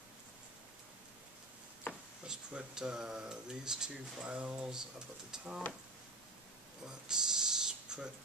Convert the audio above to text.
Let's put these two files up at the top. Let's put